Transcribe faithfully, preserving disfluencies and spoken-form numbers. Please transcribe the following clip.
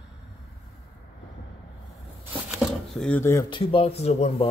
So either they have two boxes or one box.